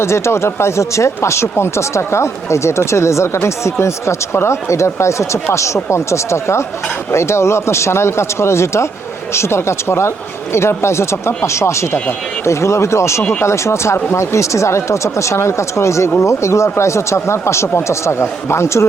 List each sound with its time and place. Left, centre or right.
0.0 s speech: left